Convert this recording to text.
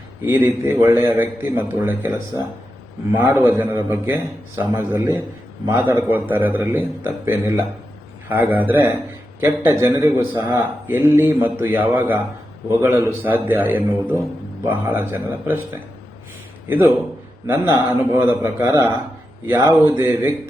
ಈ ರೀತಿ ಒಳ್ಳೆಯ ವ್ಯಕ್ತಿ ಮತ್ತು ಒಳ್ಳೆಯ ಕೆಲಸ ಮಾಡುವ ಜನರ ಬಗ್ಗೆ ಸಮಾಜದಲ್ಲಿ ಮಾತಾಡ್ಕೊಳ್ತಾರೆ, ಅದರಲ್ಲಿ ತಪ್ಪೇನಿಲ್ಲ. ಹಾಗಾದರೆ ಕೆಟ್ಟ ಜನರಿಗೂ ಸಹ ಎಲ್ಲಿ ಮತ್ತು ಯಾವಾಗ ಹೊಗಳಲು ಸಾಧ್ಯ ಎನ್ನುವುದು ಬಹಳ ಜನರ ಪ್ರಶ್ನೆ. ಇದು ನನ್ನ ಅನುಭವದ ಪ್ರಕಾರ ಯಾವುದೇ ವ್ಯಕ್ತಿ.